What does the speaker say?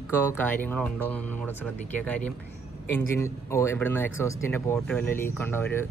ലീക്കോ കാര്യങ്ങളോ ഉണ്ടോ എന്നൊന്നും കൂടെ ശ്രദ്ധിക്കുക. കാര്യം എൻജിൻ ഇവിടുന്ന് എക്സോസ്റ്റിന്റെ പോർട്ട് വല്ല ലീക്കുണ്ടോ അവർ.